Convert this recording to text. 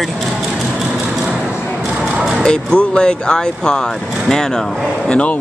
A bootleg iPod Nano, an old